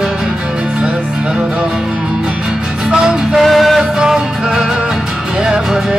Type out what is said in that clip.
с трудом. Солнце, солнце, небо.